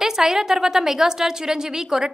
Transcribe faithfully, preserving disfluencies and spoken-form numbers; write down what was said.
సైరా తర్వాత మెగాస్టార్ చిరంజీవి కొరటాల.